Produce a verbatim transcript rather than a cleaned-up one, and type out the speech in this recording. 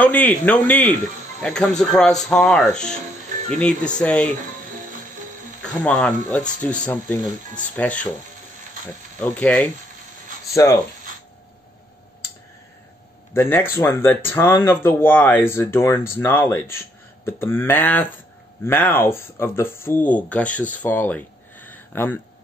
No need, no need. That comes across harsh. You need to say, come on, let's do something special. Okay? So, the next one, the tongue of the wise adorns knowledge, but the math, mouth of the fool gushes folly. Um,